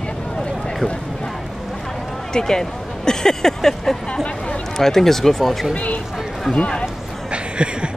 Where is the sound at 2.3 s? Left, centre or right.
Centre.